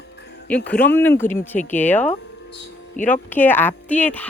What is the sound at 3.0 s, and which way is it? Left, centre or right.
Speech, left.